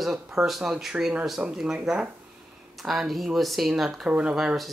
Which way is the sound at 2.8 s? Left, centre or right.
Centre.